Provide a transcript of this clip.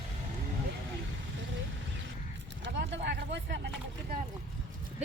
అక్కడ పోసిరా, మళ్ళీ బకెట్ కావాలి.